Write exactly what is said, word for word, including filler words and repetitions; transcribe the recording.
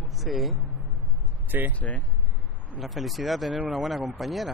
Sí. Sí. Sí. La felicidad de tener una buena compañera.